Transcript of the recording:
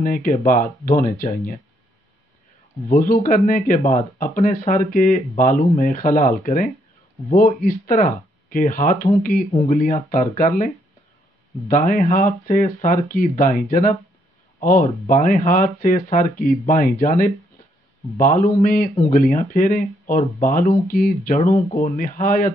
के बाद धोने चाहिए। वज़ू करने के बाद अपने सर के बालों में खलाल करें, वो इस तरह के हाथों की उंगलियां तर कर लें। दाएं हाथ से सर की दाईं जानब और बाएं हाथ से सर की बाईं जानिब बालों में उंगलियां फेरें और बालों की जड़ों को निहायत।